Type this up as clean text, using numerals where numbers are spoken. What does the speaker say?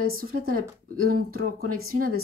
Sufletele, într-o conexiune de